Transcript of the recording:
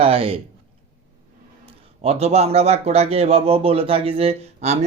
হে। অথবা আমরা বাক্যটাকে এভাবেও বলে থাকি যে আমি।